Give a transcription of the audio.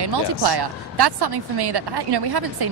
In multiplayer. That's something for me that, you know, we haven't seen.